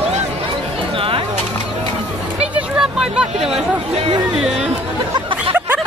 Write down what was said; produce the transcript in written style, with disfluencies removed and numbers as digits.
No. He just rubbed my back and I went, yeah.